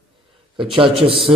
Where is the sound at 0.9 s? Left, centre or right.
Centre.